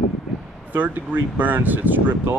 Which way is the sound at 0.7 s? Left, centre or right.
Right.